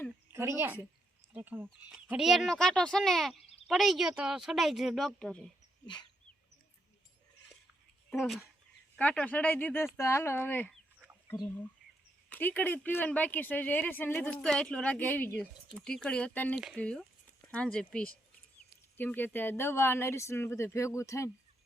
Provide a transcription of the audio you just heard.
ઘડિયાળ. ઘડિયાળનો કાંટો છે ને પડી ગયો તો સડાઈ ગયો ડોક્ટરે. તો કાંટો સડાઈ દીધો છે, તો હાલો હવે ઘરે ટીકડી પીવાની બાકી છે. એરેશન લીધું છે તો એટલું રાગે આવી ગયું. ટીકડી અત્યારે નથી પીવી હો. સાંજે પીશ, કેમ કે ત્યાં દવા અને એરેશન બધું ભેગું થાય ને.